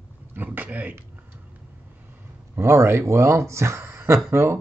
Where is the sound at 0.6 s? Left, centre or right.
Right.